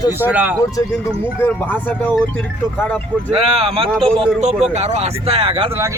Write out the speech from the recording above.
করছে, কিন্তু মুখের ভাষাটা অতিরিক্ত খারাপ করছে। না, আমার তো বক্তব্য কারো আস্থায় আঘাত লাগলে।